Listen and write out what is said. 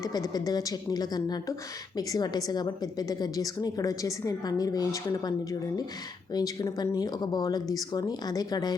పెద్ద పెద్దగా చట్నీలకు అన్నట్టు మిక్సీ పట్టేసా కాబట్టి పెద్ద పెద్ద కట్ చేసుకుని ఇక్కడ వచ్చేసి నేను పన్నీర్ వేయించుకున్న పన్నీర్ చూడండి, వేయించుకున్న పన్నీర్ ఒక బౌల్లోకి తీసుకొని అదే కడాయి.